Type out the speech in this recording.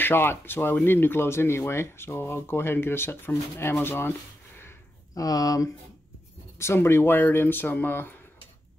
Shot, so I would need new gloves anyway, so I'll go ahead and get a set from Amazon. Somebody wired in some